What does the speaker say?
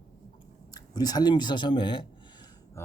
우리 산림기사 시험에.